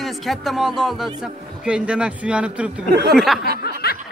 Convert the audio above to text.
Katta molni oldi desam, uka indamang, suyanib turibdi bu.